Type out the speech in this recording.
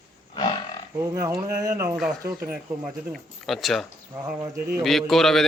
ہو گئیاں ہون گیاں 9-10 جھوٹیاں اکو مجھ دیاں۔ اچھا۔ آہ وا جیہڑی وی اکو رہوے۔